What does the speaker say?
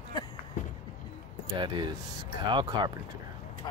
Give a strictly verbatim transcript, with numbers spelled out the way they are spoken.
That is Kyle Carpenter.